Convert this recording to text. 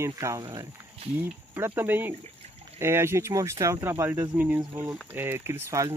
Ambiental, galera. E para também a gente mostrar o trabalho das meninas que eles fazem.